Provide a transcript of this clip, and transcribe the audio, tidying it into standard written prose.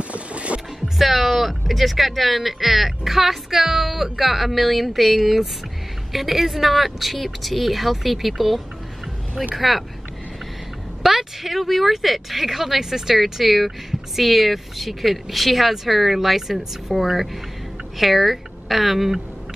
So I just got done at Costco, got a million things, and it is not cheap to eat healthy, people. Holy crap. But it'll be worth it. I called my sister to see if she could, she has her license for hair.